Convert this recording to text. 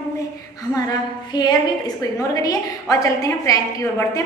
है हमारा फेयर भी, तो इसको इग्नोर करिए और चलते हैं प्रैंक की ओर बढ़ते हैं।